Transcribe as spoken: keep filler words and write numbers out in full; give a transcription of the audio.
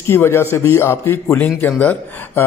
की वजह से भी आपकी कूलिंग के अंदर।